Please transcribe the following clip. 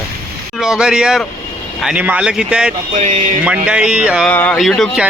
Blogger here आणि मालक इथे आहेत. मंडळी यूट्यूब चॅनल.